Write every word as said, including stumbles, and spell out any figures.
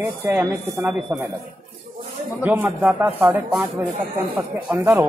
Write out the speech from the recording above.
चाहे हमें कितना भी समय लगे। जो मतदाता साढ़े पाँच बजे तक कैंपस के अंदर हो।